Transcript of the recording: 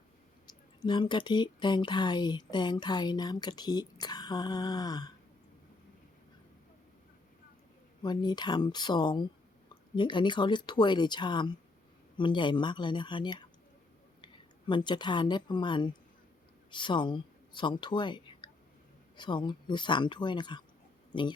น้ำกะทิแตงไทย แตงไทยน้ำกะทิค่ะ วันนี้ทำสอง อันนี้เขาเรียกถ้วยหรือชาม มันใหญ่มากเลยนะคะเนี่ย มันจะทานได้ประมาณ สองถ้วย สองหรือสามถ้วยนะคะ อย่างนี้